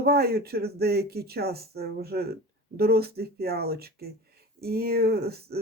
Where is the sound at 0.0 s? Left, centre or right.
Right.